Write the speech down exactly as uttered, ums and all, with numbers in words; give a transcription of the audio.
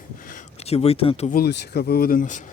Хотів вийти на ту вулицю, яка виведе нас.